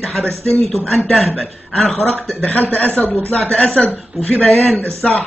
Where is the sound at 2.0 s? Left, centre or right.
Left.